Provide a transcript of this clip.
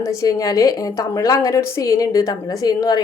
എന്ന് വെച്ച് കഴിഞ്ഞാൽ തമിഴിൽ അങ്ങനെ ഒരു സീനുണ്ട്. തമിഴിലെ സീൻ എന്ന് പറയുന്നത്.